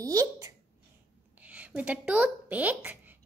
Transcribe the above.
With a toothpick.